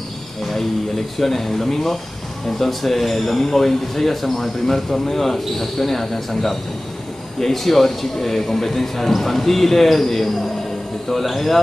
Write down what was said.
Hay elecciones el domingo, entonces el domingo 26 hacemos el primer torneo de asociaciones acá en San Carlos. Y ahí sí va a haber competencias infantiles de todas las edades.